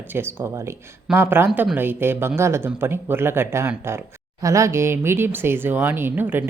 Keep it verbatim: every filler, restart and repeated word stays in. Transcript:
చేసుకోవాలి. మా ప్రాంతంలో అయితే బంగాళదుంపని ఉర్లగడ్డ అంటారు. అలాగే medium size onion రెండు.